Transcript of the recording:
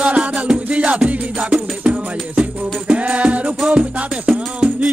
Hora da luz e a briga da Conceição, mas esse povo eu quero com muita atenção.